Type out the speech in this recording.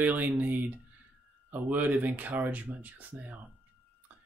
Really need a word of encouragement just now.